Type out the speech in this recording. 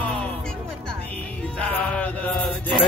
Sing with us. These are the days.